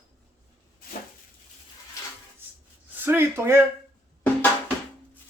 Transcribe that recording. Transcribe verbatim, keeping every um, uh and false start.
쓰레기통에.